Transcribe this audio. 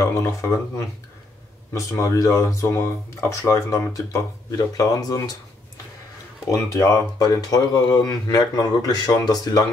Immer noch verwenden. Müsste mal wieder so mal abschleifen, damit die wieder plan sind. Und ja, bei den teureren merkt man wirklich schon, dass die lang